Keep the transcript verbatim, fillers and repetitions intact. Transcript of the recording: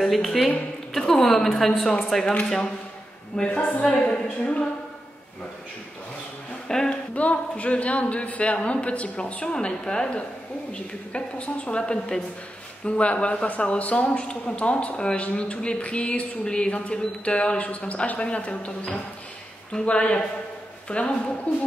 Les clés. Peut-être qu'on en mettra une sur Instagram, tiens. On mettra celle-là avec la tête chelou là. Ma tête chelou, t'as raison. Bon, je viens de faire mon petit plan sur mon iPad. Oh, j'ai plus que quatre pour cent sur l'Apple Pen. Donc voilà, voilà à quoi ça ressemble, je suis trop contente. Euh, j'ai mis tous les prises, tous les interrupteurs, les choses comme ça. Ah, j'ai pas mis l'interrupteur de ça. Donc voilà, il y a vraiment beaucoup, beaucoup.